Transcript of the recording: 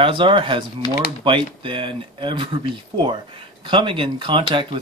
Rahzar has more bite than ever before. Coming in contact with